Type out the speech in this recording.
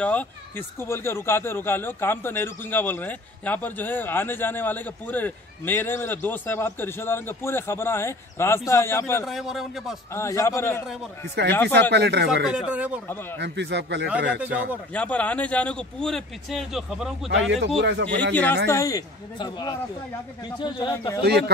जाओ, किसको बोल के रुकाते रुका लो, काम तो नहीं रुकेंगा बोल रहे हैं। यहाँ पर जो है आने जाने वाले के पूरे मेरे दोस्त है, आपके रिश्तेदारों के पूरे खबरें हैं, रास्ता है यहाँ पर। उनके पास। हाँ, यहाँ पर किसका? एमपी साहब का लेटर है बोल रहे हैं। एमपी साहब का लेटर है। अच्छा, यहाँ पर आने जाने को पूरे पीछे जो खबरों को जाने को एक ही रास्ता है ये पीछे जो है। तो ये।